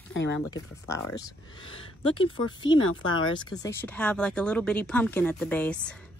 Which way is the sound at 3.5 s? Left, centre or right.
Centre.